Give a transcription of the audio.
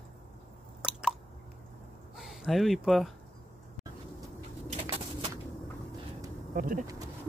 아유, 이뻐.